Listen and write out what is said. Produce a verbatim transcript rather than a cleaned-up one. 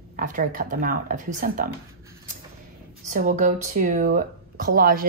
after I cut them out of who sent them. So we'll go to collages.